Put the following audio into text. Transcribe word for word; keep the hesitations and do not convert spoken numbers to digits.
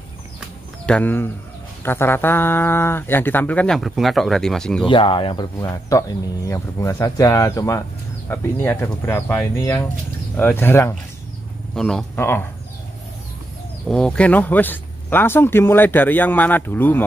Dan rata-rata yang ditampilkan yang berbunga tok berarti, Mas Inggo? Iya, yang berbunga tok ini, yang berbunga saja. Cuma tapi ini ada beberapa ini yang eh, jarang. Ngono. Oh, oh. Oke, no, wes langsung dimulai dari yang mana dulu?